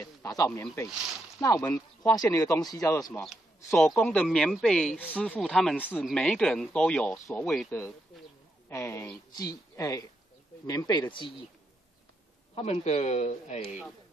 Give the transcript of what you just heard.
打造棉被。那我们发现了一个东西叫做什么？手工的棉被师傅，他们是每一个人都有所谓的棉被的技艺，他们的。